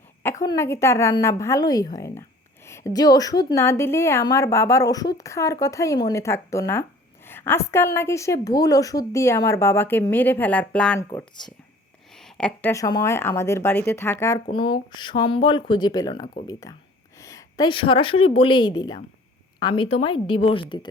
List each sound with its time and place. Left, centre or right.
0.4 s a woman's voice: centre
11.1 s a woman's voice: centre
12.1 s a woman's voice: centre